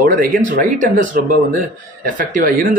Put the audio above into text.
Bowler against right handers ரொம்ப வந்து எஃபெக்டிவாக இருந்து.